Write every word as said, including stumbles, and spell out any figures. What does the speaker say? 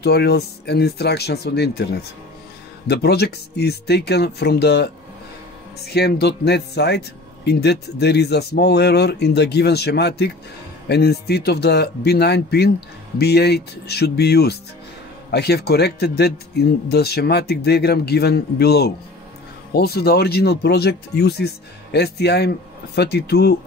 Tutorials and instructions on the internet. The project is taken from the schem dot net site, in that there is a small error in the given schematic and instead of the B nine pin, B eight should be used. I have corrected that in the schematic diagram given below. Also, the original project uses S T M thirty-two.